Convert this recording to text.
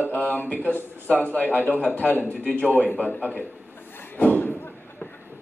Because sounds like I don't have talent to do drawing, but okay.